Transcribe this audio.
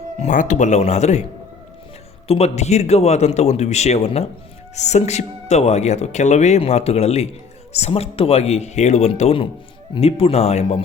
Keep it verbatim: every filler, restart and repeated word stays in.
ಮಾತು ಬಲ್ಲವನಾದರೆ, ತುಂಬ ದೀರ್ಘವಾದಂಥ ಒಂದು ವಿಷಯವನ್ನು ಸಂಕ್ಷಿಪ್ತವಾಗಿ ಅಥವಾ ಕೆಲವೇ ಮಾತುಗಳಲ್ಲಿ ಸಮರ್ಥವಾಗಿ ಹೇಳುವಂಥವನು ನಿಪುಣ ಎಂಬ.